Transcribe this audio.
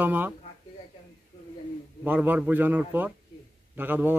মা বারবার বোঝানোর পর ডাকাত বাবা।